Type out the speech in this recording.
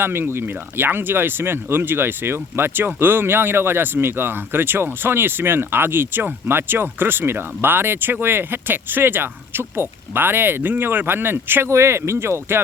대한민국입니다. 양지가 있으면 음지가 있어요. 맞죠? 음양이라고 하지 않습니까? 그렇죠? 선이 있으면 악이 있죠? 맞죠? 그렇습니다. 말의 최고의 혜택, 수혜자, 축복, 말의 능력을 받는 최고의 민족.